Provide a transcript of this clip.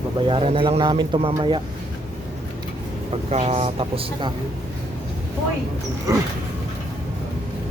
Babayaran na lang namin to mamaya. Pagka tapos na. Hoy!